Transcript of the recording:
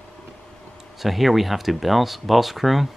So here we have the ball screw.